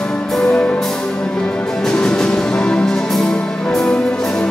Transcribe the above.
(no speech)